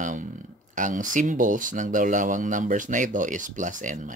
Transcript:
Ang symbols ng dalawang numbers na ito is plus and minus.